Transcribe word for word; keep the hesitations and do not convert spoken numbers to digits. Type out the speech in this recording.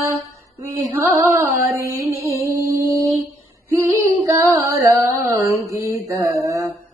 విహారిణి హ్రీంకారాంకిత.